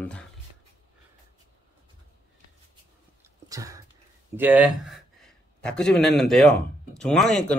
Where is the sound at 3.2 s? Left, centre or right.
Centre.